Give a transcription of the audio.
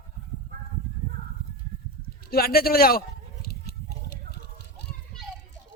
তুমি আড্ডায় চলে যাও।